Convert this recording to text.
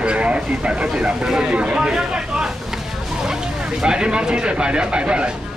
我几百个人无咧来，柠檬鸡腿排200块来。